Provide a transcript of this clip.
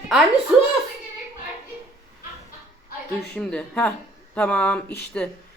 Anne sus. Dur şimdi. Heh, tamam işte.